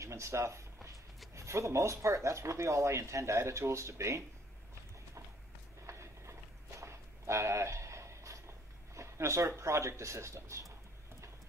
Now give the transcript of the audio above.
Stuff. For the most part, that's really all I intend IDATools to be. Sort of project assistance.